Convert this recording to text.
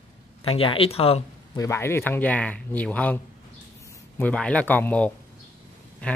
Thân già ít hơn, 17 thì thân già nhiều hơn. 17 là còn 1.